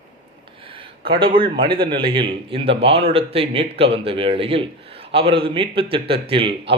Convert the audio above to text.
கடவுள் மனித நிலையில் இந்த மானுடத்தை மீட்க வந்த வேளையில் அவரது மீட்பு திட்டத்தில்.